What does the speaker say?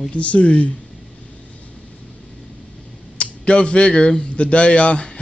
We can see. Go figure, the day I